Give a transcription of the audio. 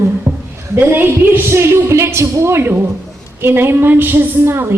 Де найбільше люблять волю і найменше знали.